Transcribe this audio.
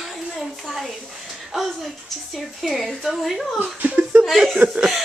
In the inside. I was like, just your appearance. I'm like, oh, that's nice.